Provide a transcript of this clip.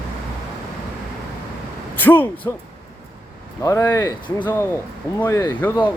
충성! 나라에 충성하고 부모에 효도하고.